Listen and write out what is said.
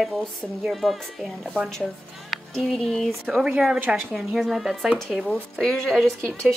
Bibles, some yearbooks, and a bunch of DVDs. So over here I have a trash can. Here's my bedside table. So usually I just keep